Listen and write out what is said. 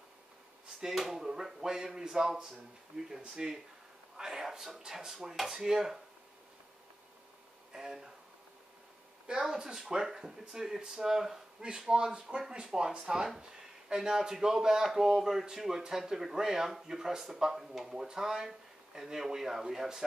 Stable the weigh-in results, and you can see I have some test weights here. And balance is quick. It's quick response time. And now to go back over to a tenth of a gram, you press the button one more time, and there we are. We have